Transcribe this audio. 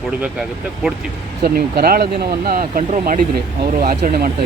ಕೊಡಬೇಕಾಗುತ್ತೆ, ಕೊಡ್ತೀವಿ. ಸರ್, ನೀವು ಕರಾಳ ದಿನವನ್ನು ಕಂಟ್ರೋಲ್ ಮಾಡಿದ್ರಿ, ಅವರು ಆಚರಣೆ ಮಾಡ್ತಾ.